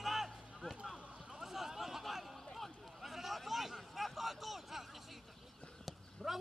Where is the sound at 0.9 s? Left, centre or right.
Right.